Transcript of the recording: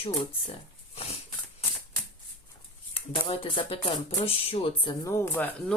Що це? Давайте запитаємо, про що це нове?